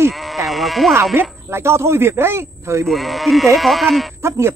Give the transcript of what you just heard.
Kẻo phú hào biết lại cho thôi việc đấy. Thời buổi kinh tế khó khăn, thất nghiệp.